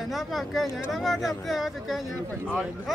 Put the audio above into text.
Hapa Kenya, na mzee wote Kenya hapa.